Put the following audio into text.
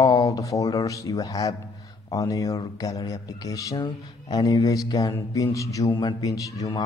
All the folders you have on your gallery application, and you guys can pinch zoom and pinch zoom.